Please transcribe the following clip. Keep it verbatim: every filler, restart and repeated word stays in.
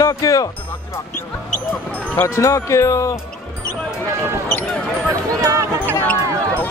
지나갈게요. 자, 지나갈게요.